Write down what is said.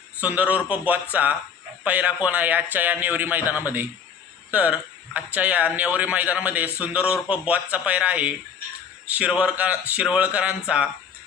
सुंदर उर्फ बॉसचा पैरा कोण आहे आजच्या या नेवरी मैदानामध्ये? तर आजच्या या नेवरी मैदानामध्ये सुंदर उर्फ बॉसचा पैरा आहे शिरवळकरांचा.